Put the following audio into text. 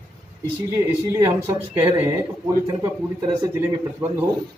इसीलिए हम सब कह रहे हैं कि पॉलीथीन पर पूरी तरह से जिले में प्रतिबंध हो।